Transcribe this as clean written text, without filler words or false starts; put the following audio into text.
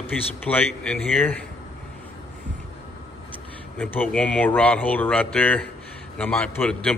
Piece of plate in here. Then put one more rod holder right there. And I might put a dimple.